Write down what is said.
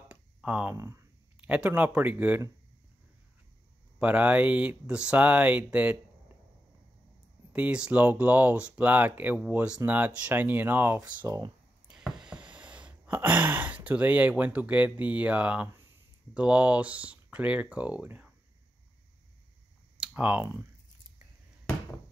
It turned out pretty good, but I decided that this low gloss black, it was not shiny enough, so today I went to get the gloss clear coat.